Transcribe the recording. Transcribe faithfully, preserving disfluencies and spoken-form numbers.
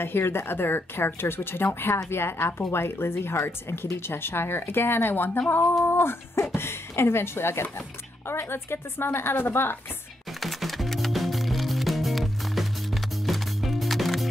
Here are the other characters, which I don't have yet: Applewhite, Lizzie Hearts, and Kitty Cheshire. Again, I want them all, and eventually I'll get them. All right, let's get this mama out of the box.